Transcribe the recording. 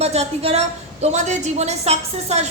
বা জাতিকারা, তোমাদের জীবনে সাকসেস আসবে।